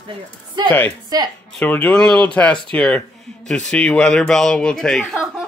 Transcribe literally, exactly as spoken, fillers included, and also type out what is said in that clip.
Sit. Okay. Sit. So we're doing a little test here to see whether Bella will take.